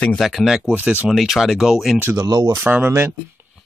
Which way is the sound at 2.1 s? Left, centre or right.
Right.